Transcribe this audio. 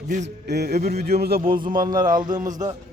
Biz öbür videomuzda boz dumanlar aldığımızda.